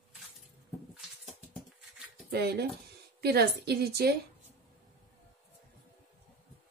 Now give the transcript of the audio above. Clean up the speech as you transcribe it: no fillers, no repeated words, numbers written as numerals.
Böyle biraz irice.